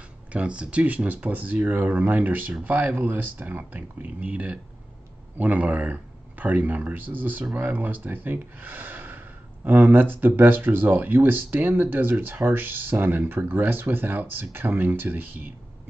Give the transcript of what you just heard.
Constitution is +0. Reminder survivalist. I don't think we need it. One of our party members is a survivalist, I think. That's the best result. You withstand the desert's harsh sun and progress without succumbing to the heat.